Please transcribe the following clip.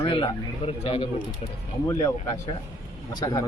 ನಾವೆಲ್ಲ ಇದೊಂದು ಅಮೂಲ್ಯ ಅವಕಾಶ ಮತ.